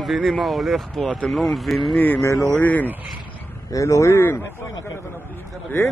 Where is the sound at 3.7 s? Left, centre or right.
Left.